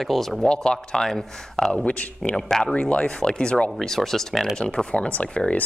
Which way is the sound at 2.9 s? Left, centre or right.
Left.